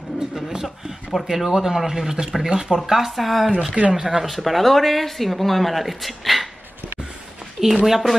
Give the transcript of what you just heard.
Y todo eso, porque luego tengo los libros desperdigados por casa, los críos me sacan los separadores y me pongo de mala leche. Y voy a aprovechar.